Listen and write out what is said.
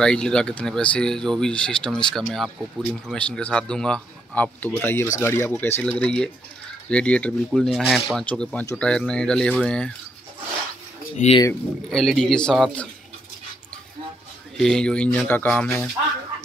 Price लगा कितने पैसे, जो भी सिस्टम है इसका मैं आपको पूरी इन्फॉर्मेशन के साथ दूंगा। आप तो बताइए बस गाड़ी आपको कैसी लग रही है। रेडिएटर बिल्कुल नया है, पांचों के पांचों टायर नए डले हुए हैं। ये LED के साथ ये जो इंजन का काम है।